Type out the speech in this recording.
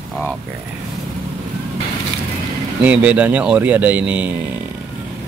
Oke. Nih bedanya ori ada ini.